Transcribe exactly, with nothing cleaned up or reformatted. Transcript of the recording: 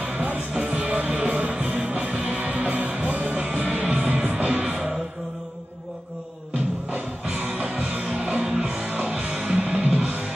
That's just what they'll do. One of these days, these things are gonna walk all over.